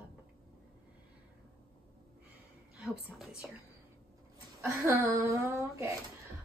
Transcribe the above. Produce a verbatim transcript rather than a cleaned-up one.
I hope it's not this year. Okay.